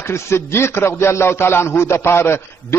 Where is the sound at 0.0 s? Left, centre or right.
Left.